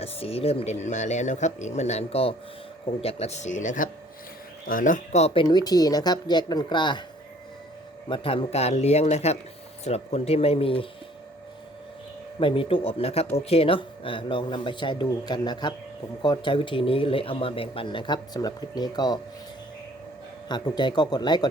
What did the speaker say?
สีเริ่มเด่นมาแล้วนะครับ อีกไม่นานก็คงจะกลัดสีนะครับ เนาะก็เป็นวิธีนะครับ แยกต้นกล้า มาทำการเลี้ยงนะครับสำหรับคนที่ไม่มีตู้อบนะครับ โอเคเนาะลองนำไปใช้ดูกันนะครับ ผมก็ใช้วิธีนี้เลยเอามาแบ่งปันนะครับสำหรับคลิปนี้ก็ หากถูกใจก็กดไลค์กด